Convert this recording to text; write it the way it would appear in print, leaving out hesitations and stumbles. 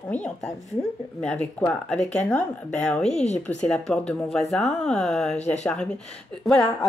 Oui, on t'a vu, mais avec quoi? Avec un homme? Ben oui, j'ai poussé la porte de mon voisin, j'ai arrivé. Voilà.